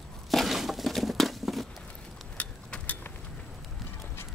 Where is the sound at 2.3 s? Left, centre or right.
Left.